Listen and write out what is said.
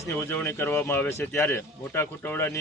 ઉજવણી કરવામાં આવે છે, ત્યારે મોટા ખુટવડાની.